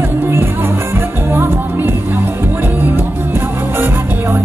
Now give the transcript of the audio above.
เดียวแต่ผัวบ่มีแต่หูนี่บ่เกี่ยวเดียว